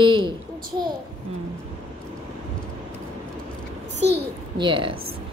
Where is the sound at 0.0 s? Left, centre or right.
Centre.